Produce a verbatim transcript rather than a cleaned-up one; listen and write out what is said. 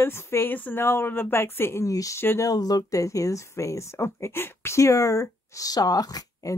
His face and all over the back seat, and you should have looked at his face. Okay, pure shock and